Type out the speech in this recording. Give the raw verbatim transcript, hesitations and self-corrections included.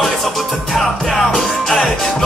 에서부터 top down.